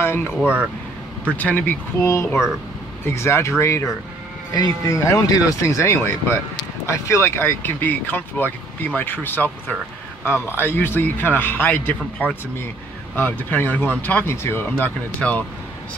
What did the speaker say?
Or pretend to be cool or exaggerate or anything. I don't do those things anyway, but I feel like I can be comfortable. I can be my true self with her. I usually kind of hide different parts of me depending on who I'm talking to. I'm not going to tell.